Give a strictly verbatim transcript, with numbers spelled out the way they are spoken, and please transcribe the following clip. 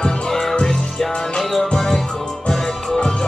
I'm getting rich. Young nigga run that coupe, run that coupe.